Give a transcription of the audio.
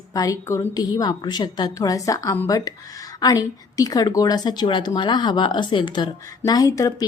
बारीक करून तीही वापरू शकता. थोडासा आंबट आणि तिखट गोड असा चिवडा तुम्हाला हवा असेल तर, नाहीतर.